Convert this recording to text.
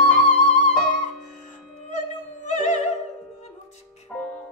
And will not